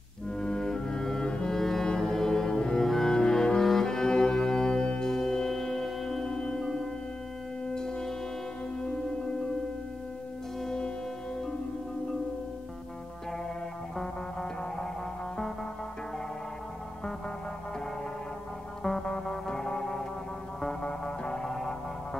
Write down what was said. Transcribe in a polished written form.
(no speech)